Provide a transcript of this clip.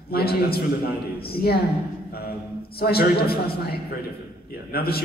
Mind you. That's from the 90s. Yeah. So I should watch last night. Very different. Yeah. Now that you